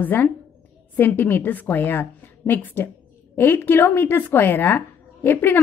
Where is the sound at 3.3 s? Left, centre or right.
Left.